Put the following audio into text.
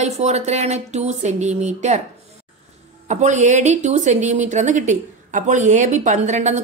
4 എത്രയാണ്? 2 സെന്റിമീറ്റർ. അപ്പോൾ AD 2 centimetre എന്ന് കിട്ടി. അപ്പോൾ AB 12 എന്ന്.